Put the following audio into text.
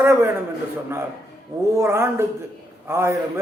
வேணும் என்று சொன்னால் ஓராண்டுக்கு 1000.